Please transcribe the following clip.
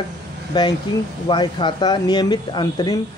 Banking, बही खाता, नियमित अंतरिम।